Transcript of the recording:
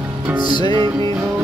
Take me home.